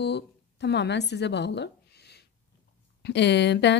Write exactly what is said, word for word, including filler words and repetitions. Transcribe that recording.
Bu tamamen size bağlı. Ee, ben